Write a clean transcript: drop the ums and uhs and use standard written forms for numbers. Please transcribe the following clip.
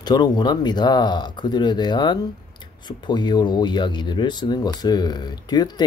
저는 원합니다. 그들에 대한 슈퍼히어로 이야기들을 쓰는 것을. Do you think